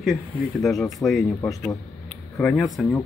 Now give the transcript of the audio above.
Видите, даже отслоение пошло. Хранятся они.